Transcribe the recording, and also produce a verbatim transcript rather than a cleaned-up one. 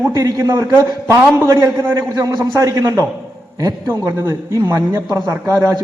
കൂട്ടിയിരിക്കുന്നവർക്ക് പാമ്പ് കടിയേൽക്കുന്നതിനെ കുറിച്ച് നമ്മൾ സംസാരിക്കുന്നുണ്ടോ? ഏറ്റവും കുറഞ്ഞത് ഈ മഞ്ഞപ്ര സർക്കാർ.